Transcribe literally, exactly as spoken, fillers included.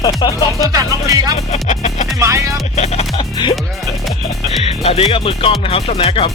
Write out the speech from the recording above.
ของสวนสัตว์ลพบุรีครับ พี่ไม้ครับ อันนี้ก็มือกล้องนะครับสแน็คครับ